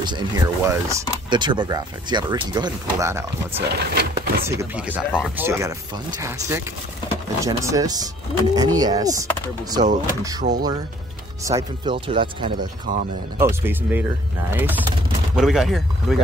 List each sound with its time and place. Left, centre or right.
0.0 s speech: centre
3.7 s speech: right
4.5 s speech: centre
10.4 s speech: right
11.4 s speech: centre